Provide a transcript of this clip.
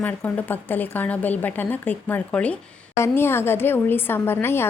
ಮಾಡಿಕೊಂಡು ಪಕ್ಕದಲ್ಲಿ ಕಾಣೋ ಬೆಲ್ ಬಟನ್ನ ಕ್ಲಿಕ್ ಮಾಡ್ಕೊಳ್ಳಿ. ಬನ್ನಿ ಹಾಗಾದರೆ ಹುಳಿ ಸಾಂಬಾರನ್ನ ಯಾವ